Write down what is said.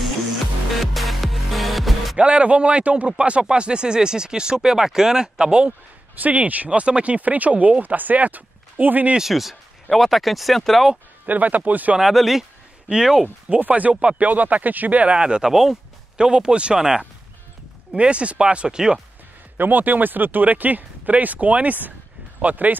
Galera, vamos lá então para o passo a passo desse exercício aqui super bacana, tá bom? Seguinte, nós estamos aqui em frente ao gol, tá certo? O Vinícius é o atacante central, então ele vai estar posicionado ali. E eu vou fazer o papel do atacante de beirada, tá bom? Então eu vou posicionar nesse espaço aqui, ó. Eu montei uma estrutura aqui, três cones, ó, três